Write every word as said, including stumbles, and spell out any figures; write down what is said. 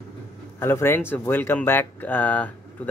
Hello friends, welcome back to.